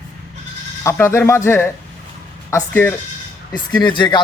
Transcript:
আপনাদের মাঝে আজকের স্ক্রিনে যে গাছ।